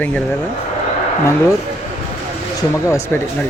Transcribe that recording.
ಹಿಂಗಿರೋದಲ್ಲ. ಮಂಗಳೂರು, ಶಿವಮೊಗ್ಗ, ಹೊಸಪೇಟೆ ನೋಡಿ.